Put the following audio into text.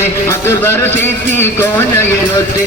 Akbar സിദ്ദീഖോനയിലൊത്ത്.